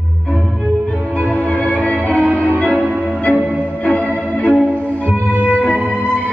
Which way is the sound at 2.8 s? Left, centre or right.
Right.